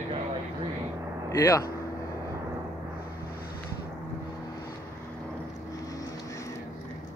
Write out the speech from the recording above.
Yeah.